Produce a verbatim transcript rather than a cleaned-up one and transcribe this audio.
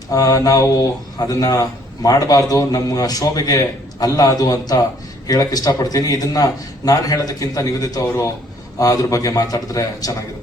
ಆ, ನಾವು ಅದನ್ನ ಮಾಡಬಾರ್ದು, ನಮ್ಮ ಶೋಭೆಗೆ ಅಲ್ಲ ಅದು ಅಂತ ಹೇಳಕ್ ಇಷ್ಟಪಡ್ತೀನಿ. ಇದನ್ನ ನಾನು ಹೇಳೋದಕ್ಕಿಂತ ನಿವೇದಿತ ಅವರು ಅದ್ರ ಬಗ್ಗೆ ಮಾತಾಡಿದ್ರೆ ಚೆನ್ನಾಗಿರುತ್ತೆ.